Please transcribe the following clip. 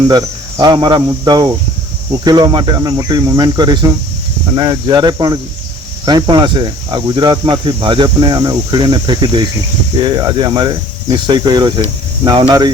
અંદર આ અમારા મુદ્દાઓ ઉકેલવા માટે અમે મોટી મુવમેન્ટ કરીશું અને જ્યારે પણ કંઈ પણ હશે, આ ગુજરાતમાંથી ભાજપને અમે ઉખેડીને ફેંકી દઈશું. એ આજે અમારે નિશ્ચય કર્યો છે અને આવનારી.